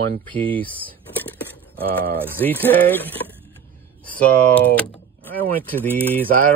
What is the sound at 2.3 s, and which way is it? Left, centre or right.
Speech, centre.